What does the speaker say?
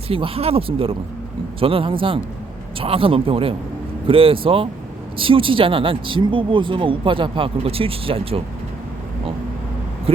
틀린 거 하나도 없습니다, 여러분. 저는 항상 정확한 논평을 해요. 그래서 치우치지 않아. 난 진보 보수 뭐 우파 좌파 그런 거 치우치지 않죠.